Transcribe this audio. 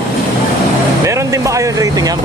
Meron din ba kayo rating yan?